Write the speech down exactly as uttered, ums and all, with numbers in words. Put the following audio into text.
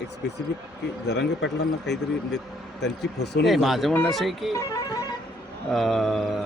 एक स्पेसिफिक की जरांगे पाटलांना काहीतरी म्हणजे त्यांची फसवणूक नाही, माझं म्हणणं असं आहे की अं,